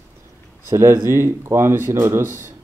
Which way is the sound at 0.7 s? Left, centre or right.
Right.